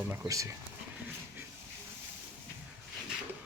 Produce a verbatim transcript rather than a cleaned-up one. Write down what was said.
করছি।